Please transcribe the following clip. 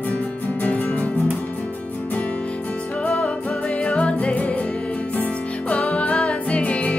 Top of your list, was it?